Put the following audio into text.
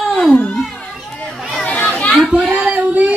La porra de Udí.